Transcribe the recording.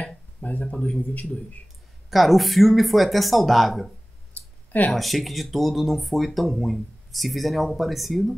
Mas é pra 2022. Cara, o filme foi até saudável. É. Eu achei que de todo não foi tão ruim. Se fizerem algo parecido.